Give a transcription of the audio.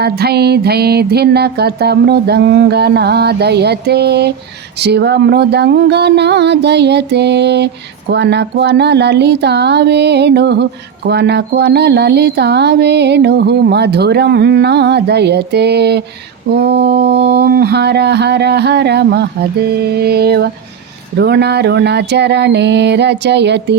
ధై ధై ధినకత మృదంగనాదయతే శివమృదంగనాదయతే. క్వన క్వన లలితా వేణుః క్వన క్వన లలితా వేణుః మధురం నాదయతే. ఓం హర హర హర మహదేవ. రుణ రుణచరణే రచయతి.